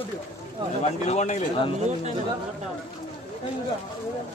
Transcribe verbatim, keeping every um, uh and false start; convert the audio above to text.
വണ്ടിയിൽ പോകണമെങ്കിലേ.